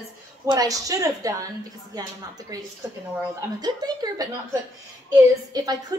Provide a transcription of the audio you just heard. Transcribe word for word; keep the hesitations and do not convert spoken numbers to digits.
What I should have done, because again, I'm not the greatest cook in the world, I'm a good baker, but not cook, is if I could